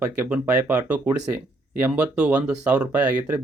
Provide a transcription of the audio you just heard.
ಕೆಬ್ಬನ್ pipe ಅಟು ಕೂಡಿಸಿ 81,000 ರೂಪಾಯಿ ಆಗೈತ್ರಿ.